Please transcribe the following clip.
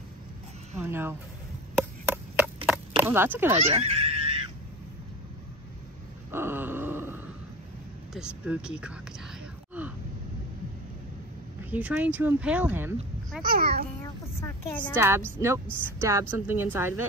Oh no. Oh, that's a good idea. Oh, the spooky crocodile. Are you trying to impale him? Stabs, nope, stab something inside of it.